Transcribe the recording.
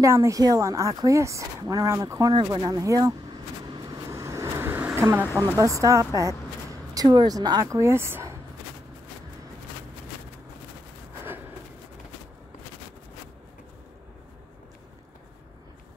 Down the hill on Aqueous. Went around the corner, going down the hill. Coming up on the bus stop at Tours and Aqueous.